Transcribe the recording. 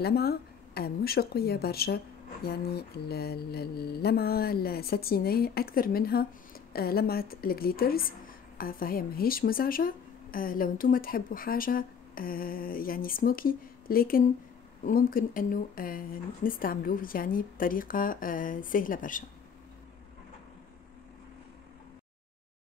اللمعة مش قوية برشا، يعني اللمعة ال satinée أكثر منها لمعة ال glitters، فهي ماهيش مزعجة. لو أنتم تحبوا حاجة يعني smoky، لكن ممكن أنه نستعملوه يعني بطريقة سهلة برشا.